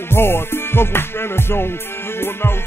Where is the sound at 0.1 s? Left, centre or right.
Left.